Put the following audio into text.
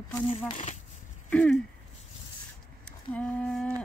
Ponieważ